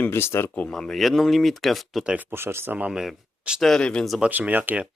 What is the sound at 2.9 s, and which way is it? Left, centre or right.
Speech, centre.